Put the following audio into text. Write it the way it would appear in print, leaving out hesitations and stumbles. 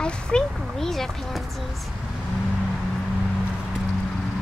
I think these are pansies.